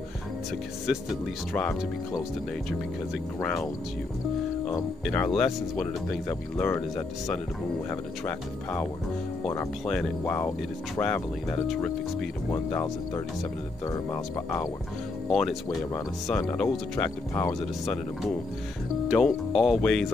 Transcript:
To consistently strive to be close to nature because it grounds you. In our lessons, one of the things that we learn is that the sun and the moon have an attractive power on our planet while it is traveling at a terrific speed of 1,037 and a third miles per hour on its way around the sun. Now, those attractive powers of the sun and the moon don't always